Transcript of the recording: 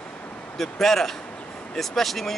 the better. Especially when